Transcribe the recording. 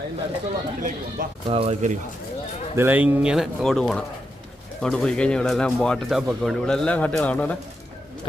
കയറി ഇതിലെ ഇങ്ങനെ അങ്ങോട്ട് പോകണം. അങ്ങോട്ട് പോയി കഴിഞ്ഞാൽ ഇവിടെ എല്ലാം വാട്ടർ ടാപ്പൊക്കെ ഉണ്ട്. ഇവിടെ എല്ലാം ഹട്ടുകളാണ് അവിടെ.